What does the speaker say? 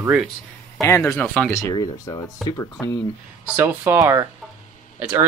Roots. And there's no fungus here either, so it's super clean. So far, it's early.